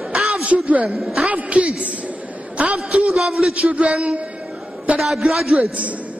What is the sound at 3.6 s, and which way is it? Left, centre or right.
Speech, right.